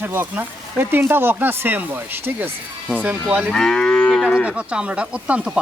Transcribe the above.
বকনা, এই তিনটা বকনা সেম বয়স, ঠিক আছে, সেম কোয়ালিটি। এটারও দেখো চামড়াটা অত্যন্ত।